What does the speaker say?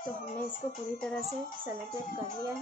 तो हमने इसको पूरी तरह से सेलो टेप कर लिया है।